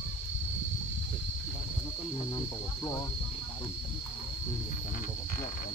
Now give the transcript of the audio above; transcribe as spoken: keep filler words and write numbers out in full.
Nó có lo.